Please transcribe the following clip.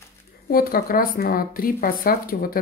Вот как раз на 3 посадки вот